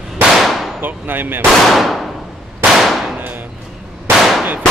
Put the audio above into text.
Glock 9mm. And you can